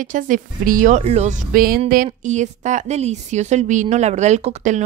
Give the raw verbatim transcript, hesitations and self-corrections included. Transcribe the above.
Fechas de frío los venden y está delicioso el vino. La verdad, el cóctel no.